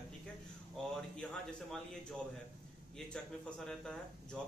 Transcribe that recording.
ठीक है। और यहाँ जैसे मान लीजिए जॉब है, ये चक में फंसा रहता है, जॉब।